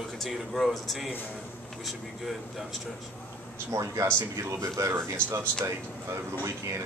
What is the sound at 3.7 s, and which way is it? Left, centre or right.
Speech, right.